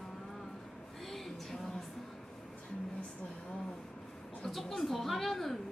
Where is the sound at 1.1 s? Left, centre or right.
Centre.